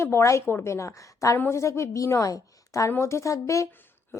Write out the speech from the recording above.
বড়াই করবে না, তার মধ্যে থাকবে বিনয়, তার মধ্যে থাকবে।